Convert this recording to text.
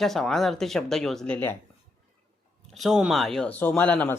समानार्थी शब्द योजलेले आहेत. सोमाय, सोमाला नमस्कार.